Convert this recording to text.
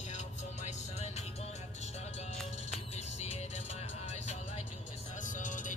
Out for my son, he won't have to struggle. You can see it in my eyes, all I do is hustle. They